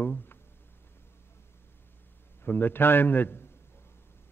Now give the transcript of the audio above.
From the time that